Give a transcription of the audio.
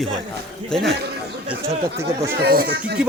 হয়, তাই না? এই 6টার থেকে 10টা পর্যন্ত কি কি?